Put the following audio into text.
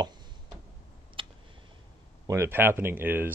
What ended up happening is